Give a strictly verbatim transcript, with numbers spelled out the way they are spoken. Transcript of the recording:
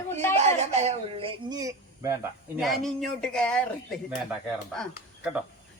ഈ വരവേ ഉള്ളു. ഇനി വേണ്ട, ഇനി ഞാൻ ഇങ്ങോട്ട് കയറത്തില്ല. വേണ്ട, കേറണ്ട കേട്ടോ.